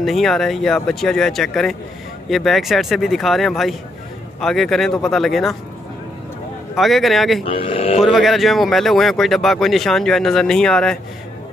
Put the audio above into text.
नहीं आ रहा है। ये आप बच्चियाँ जो है चेक करें, ये बैक साइड से भी दिखा रहे हैं भाई, आगे करें तो पता लगे ना, आगे करें आगे। खुर वगैरह जो है वो मैले हुए हैं, कोई डब्बा कोई निशान जो है नज़र नहीं आ रहा है।